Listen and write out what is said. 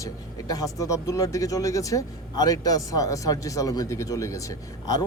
একটা হাসনাত আবদুল্লাহর দিকে চলে গেছে, আরেকটা সার্জিস আলমের দিকে চলে গেছে। আরও।